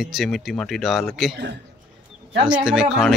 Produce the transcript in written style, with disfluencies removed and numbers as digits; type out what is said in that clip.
नीचे मिट्टी माटी डाल के रास्ते में खाने।